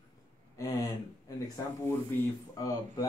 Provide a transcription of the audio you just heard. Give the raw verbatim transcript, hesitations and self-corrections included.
And an example would be uh, black.